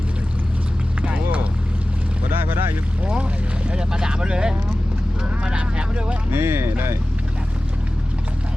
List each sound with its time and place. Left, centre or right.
1.0 s run: right
2.3 s vehicle: right
3.0 s speech: right
5.2 s a sound: centre
6.3 s speech: right